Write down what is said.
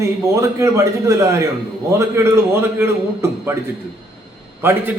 ഈ ബോധക്കേട് പഠിച്ചിട്ട് വല്ല കാര്യമുണ്ടോ? ബോധക്കേടുകൾ ബോധക്കേട് കൂട്ടും പഠിച്ചിട്ട്.